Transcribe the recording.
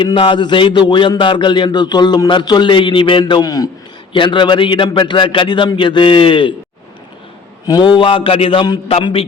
இன்னாது செய்து உயர்ந்தார்கள் என்று சொல்லும் நற்சொல்லே இனி வேண்டும் என்ற வரி இடம்பெற்ற கடிதம் எது? மூவா கடிதம், தம்பி.